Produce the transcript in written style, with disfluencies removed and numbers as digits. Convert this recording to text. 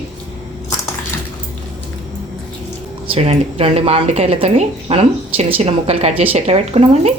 చూడండి, 2 మామిడికాయలతోని మనం చిన్న చిన్న ముక్కలు కట్ చేసి ఎట్లా పెట్టుకున్నామండి.